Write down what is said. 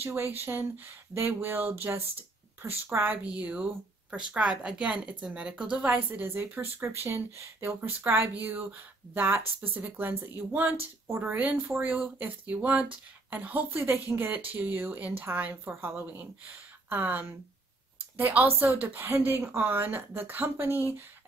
Situation, they will just prescribe, again, it's a medical device, it is a prescription. They will prescribe you that specific lens that you want, order it in for you if you want, and hopefully they can get it to you in time for Halloween. They also, depending on the company,